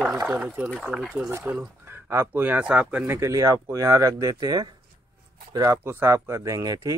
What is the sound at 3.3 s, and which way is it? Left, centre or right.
Speech, right.